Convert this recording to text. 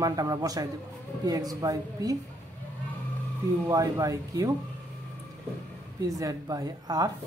মানটা আমরা বসাই দেব, P X by P, P Y by Q, P Z by R.